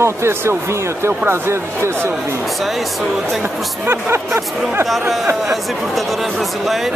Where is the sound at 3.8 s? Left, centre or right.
Right.